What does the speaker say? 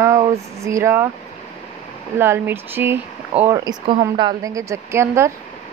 और ज़ीरा, लाल मिर्ची, और इसको हम डाल देंगे जग के अंदर।